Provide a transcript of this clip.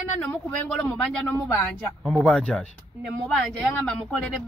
Nno mukuba engolo, mubanja n'omubanja. Omubanja ki? Ne mubanja, yangamba mukolere.